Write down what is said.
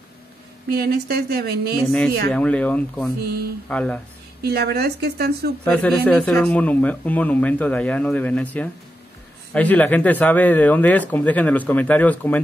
Miren, esta es de Venecia. Venecia, un león con alas. Y la verdad es que están súper bien Este debe ser un monumento de allá, ¿no? De Venecia. Sí. Ahí si la gente sabe de dónde es, dejen en los comentarios, comenten.